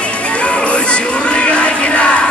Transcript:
よし、俺が相手だ。